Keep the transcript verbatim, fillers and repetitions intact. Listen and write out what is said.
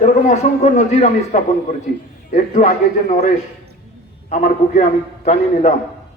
এরকম অসংখ্য নজির আমি স্থাপন করেছি। একটু আগে যে নরেশ আমার বুকে আমি টানিয়ে নিলাম।